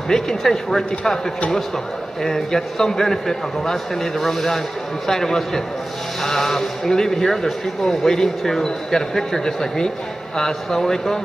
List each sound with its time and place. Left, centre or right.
0.1 s speech: centre
2.2 s speech: centre